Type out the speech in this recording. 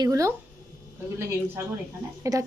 এগুলো? ওইগুলো হিমসাগর এখানে। এটা।